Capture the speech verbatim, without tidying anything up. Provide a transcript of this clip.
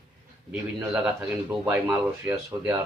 বিভিন্ন জায়গা থাকেন, দুবাই, মালয়েশিয়া, সৌদি আরব।